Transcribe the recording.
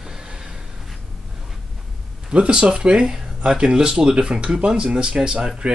With the software, I can list all the different coupons. In this case, I've created